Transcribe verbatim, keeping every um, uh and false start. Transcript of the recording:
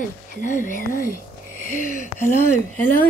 Hello, hello. Hello, hello.